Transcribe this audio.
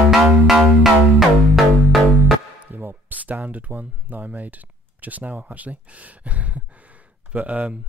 Your more standard one that I made just now, actually. But